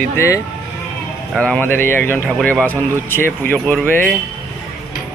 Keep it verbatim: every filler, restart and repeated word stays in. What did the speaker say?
দিতে। আর আমাদের এই একজন ঠাকুরের বাসন ধুচ্ছে, পুজো করবে।